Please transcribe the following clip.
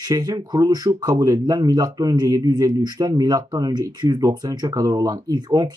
Şehrin kuruluşu kabul edilen M.Ö. 753'ten M.Ö. 293'e kadar olan ilk 10